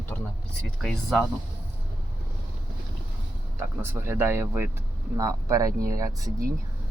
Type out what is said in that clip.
Моторна підсвітка іззаду. Так у нас виглядає вид на передній ряд сидінь.